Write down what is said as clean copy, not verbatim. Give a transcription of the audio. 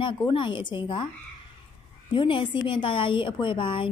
နက် 9 နာရီအချိန်က မြို့နယ်စည်ပင်သာယာရေးအဖွဲ့ပိုင်။